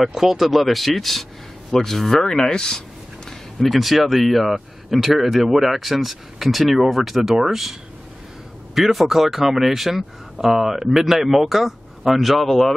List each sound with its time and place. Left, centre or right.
0.0 s a man's voice: centre
2.2 s speech: centre
3.3 s speech: centre
8.7 s speech: centre